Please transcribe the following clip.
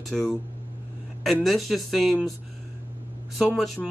2. And this just seems so much